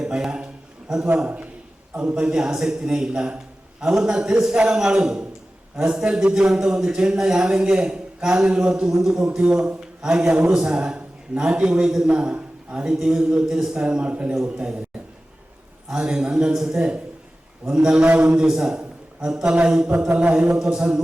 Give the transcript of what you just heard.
ಭಯ ಅಥವಾ ಅವ್ರ ಬಗ್ಗೆ ಆಸಕ್ತಿನೇ ಇಲ್ಲ. ಅವ್ರನ್ನ ತಿರಸ್ಕಾರ ಮಾಡೋದು. ರಸ್ತೆಯಲ್ಲಿ ಬಿದ್ದಿರುವಂಥ ಒಂದು ಚೆಂಡನ್ನ ಯಾವಂಗೆ ಕಾಲಲ್ಲಿ ಹೊತ್ತು ಮುಂದಕ್ಕೆ ಹೋಗ್ತೀವೋ ಹಾಗೆ ಅವರು ಸಹ ನಾಟಿ ವೈದ್ಯರನ್ನ ಆ ರೀತಿ ಒಂದು ತಿರಸ್ಕಾರ ಮಾಡ್ಕೊಂಡೇ ಹೋಗ್ತಾ ಇದ್ದಾರೆ. ಆದರೆ ನನಗನ್ಸುತ್ತೆ, ಒಂದಲ್ಲ ಒಂದು ದಿವಸ, 10ಅಲ್ಲ 20ಅಲ್ಲ 50 ವರ್ಷ.